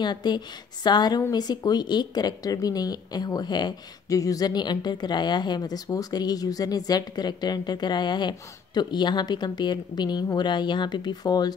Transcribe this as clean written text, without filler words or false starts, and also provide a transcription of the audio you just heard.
आते, सारों में से कोई एक करेक्टर भी नहीं है जो यूज़र ने एंटर कराया है। मतलब सपोज़ करिए यूज़र ने Z character enter कराया है तो यहाँ पे कंपेयर भी नहीं हो रहा, यहाँ पे भी फॉल्स।